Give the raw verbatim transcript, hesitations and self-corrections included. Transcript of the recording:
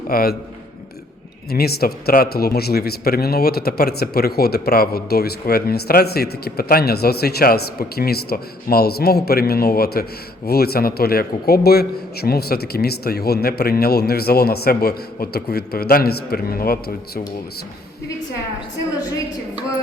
Е, Місто втратило можливість перейменувати. Тепер це переходить право до військової адміністрації. Такі питання за цей час, поки місто мало змогу перейменувати вулиця Анатолія Кукоби, чому все-таки місто його не прийняло, не взяло на себе от таку відповідальність перейменувати цю вулицю? Дивіться, це лежить в.